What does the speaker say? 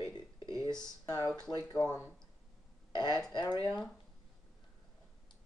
It is. Now click on add area.